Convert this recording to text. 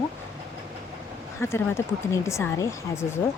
ఆ తర్వాత పుట్టినింటి సారే యాజ్ యూజువల్.